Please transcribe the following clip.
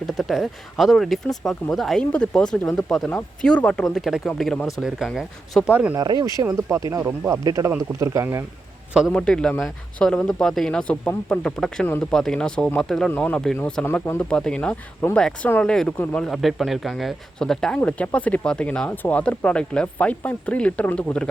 கிட்டத்தட்ட அதோட டிஃப்ரென்ஸ் பார்க்கும்போது 50% வந்து பார்த்தீங்கன்னா பியூர் வாட்டர் வந்து கிடைக்கும் அப்படிங்கிற மாதிரி சொல்லியிருக்காங்க. ஸோ பாருங்கள், நிறைய விஷயம் வந்து பார்த்தீங்கன்னா ரொம்ப அப்டேட்டடாக வந்து கொடுத்துருக்காங்க. ஸோ அது மட்டும் இல்லாமல் ஸோ அதில் வந்து பார்த்தீங்கன்னா ஸோ பம்ப் பண்ணுற ப்ரொடக்ஷன் வந்து பார்த்தீங்கன்னா ஸோ மற்ற இதெல்லாம் நான் அப்படின்னும் ஸோ நமக்கு வந்து பார்த்தீங்கன்னா ரொம்ப எக்ஸ்டர்னலே இருக்குங்கிற மாதிரி அப்டேட் பண்ணியிருக்காங்க. ஸோ அந்த டேங்கோட கெப்பாசிட்டி பார்த்தீங்கன்னா ஸோ அதர் ப்ராடக்ட்டில் 5.3 லிட்டர் வந்து கொடுத்துருக்காங்க.